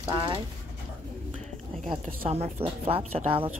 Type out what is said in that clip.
They got the summer flip-flops, $1.25.